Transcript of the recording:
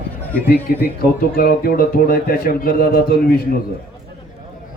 किती किती कौतुक करावं तेवढं थोडं आहे त्या शंकरदादाचं आणि विष्णूचं.